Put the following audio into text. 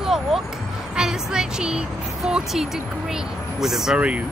O'clock and it's literally 40 degrees. With a very